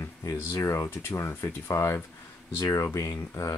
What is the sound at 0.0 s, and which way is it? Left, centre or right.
Speech, left.